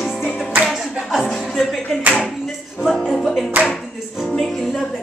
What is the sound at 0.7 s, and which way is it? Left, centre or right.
Clapping, centre.